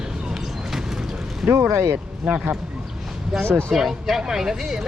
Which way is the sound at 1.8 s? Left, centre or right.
Right.